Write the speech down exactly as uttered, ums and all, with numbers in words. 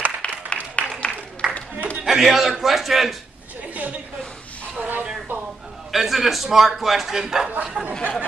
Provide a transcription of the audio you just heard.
Any other questions? Is it a smart question?